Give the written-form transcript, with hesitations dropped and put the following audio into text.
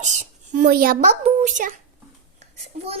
Ось моя бабуся. Вона.